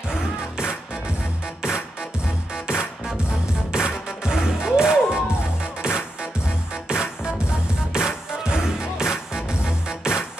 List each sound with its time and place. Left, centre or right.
0.1 s music: centre